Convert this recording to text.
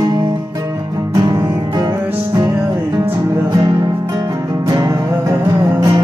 Deeper still into love, love.